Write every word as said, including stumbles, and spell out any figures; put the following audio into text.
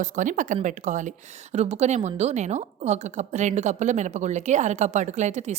పోసుకొని పక్కన పెట్టుకోవాలి. రుబ్బుకునే ముందు నేను ఒక కప్ రెండు కప్పుల మినపగుళ్ళకి అరకప్పు అటుకులు అయితే తీసుకు.